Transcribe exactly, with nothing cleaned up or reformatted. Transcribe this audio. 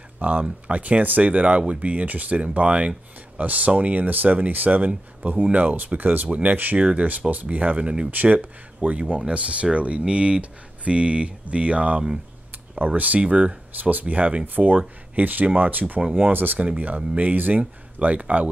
Um, I can't say that I would be interested in buying a Sony in the seventy-seven, but who knows, because with next year they're supposed to be having a new chip where you won't necessarily need the, the, um, a receiver. It's supposed to be having four H D M I two point ones. That's gonna be amazing. Like I would.